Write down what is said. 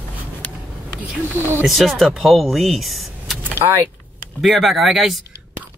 You can't pull It's just the police. All right, be right back, all right, guys?